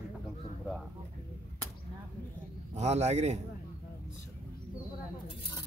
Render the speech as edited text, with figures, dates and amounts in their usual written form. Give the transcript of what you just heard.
हाँ, लाग रहे हैं।